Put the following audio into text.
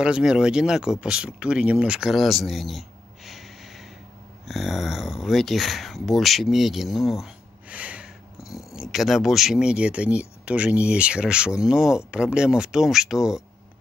По размеру одинаковые, по структуре немножко разные они. В этих больше меди, но когда больше меди, это тоже не есть хорошо. Но проблема в том, что